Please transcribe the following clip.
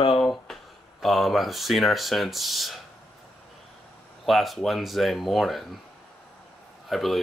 I've seen her since last Wednesday morning, I believe.